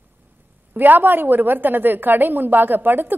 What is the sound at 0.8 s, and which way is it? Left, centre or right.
A woman's voice, right.